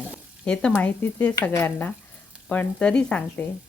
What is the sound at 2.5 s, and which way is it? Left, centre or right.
Speech, centre.